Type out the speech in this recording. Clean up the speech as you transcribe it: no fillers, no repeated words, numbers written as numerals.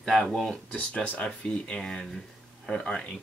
that won't distress our feet and hurt our ankles.